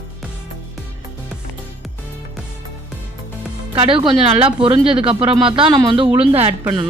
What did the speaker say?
கடுகு கொஞ்சம் நல்லா பொரிஞ்சதுக்கப்புறமா தான் நம்ம வந்து உளுந்து ஆட் பண்ணணும்.